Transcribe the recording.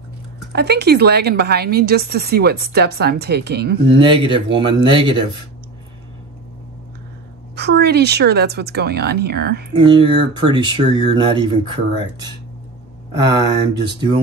I think he's lagging behind me just to see what steps I'm taking. Negative, woman, negative. Pretty sure that's what's going on here. You're pretty sure you're not even correct. I'm just doing